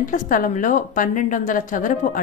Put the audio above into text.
సెంట్ల స్థలంలో 1200 చదరపు.